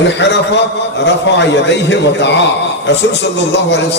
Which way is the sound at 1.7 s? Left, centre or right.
Left.